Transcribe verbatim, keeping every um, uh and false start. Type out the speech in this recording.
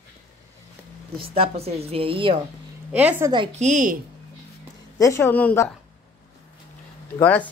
Se dá pra vocês verem aí, ó. Essa daqui, deixa eu não dar. Agora sim.